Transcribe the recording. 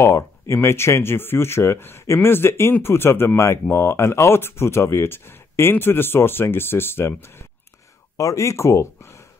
It may change in future. It means the input of the magma and output of it into the Svartsengi system are equal.